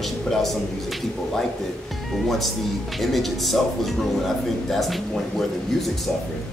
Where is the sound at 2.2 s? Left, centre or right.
Centre.